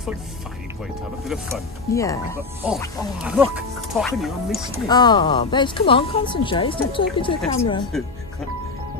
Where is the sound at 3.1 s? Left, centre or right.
Centre.